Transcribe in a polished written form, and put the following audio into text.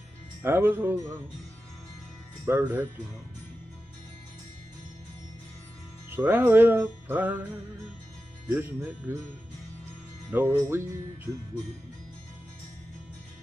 I was alone, the bird had flown. So I lit a fire, isn't it good? Norwegian wood.